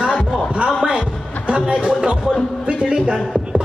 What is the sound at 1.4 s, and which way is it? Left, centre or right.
Speech, right.